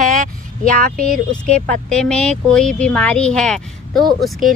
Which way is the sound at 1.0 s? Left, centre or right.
Centre.